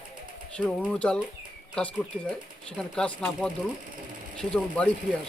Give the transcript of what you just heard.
সে অরুণাচল কাজ করতে যায়, সেখানে কাজ না পাওয়ার দরুন সে যখন বাড়ি ফিরে আসে।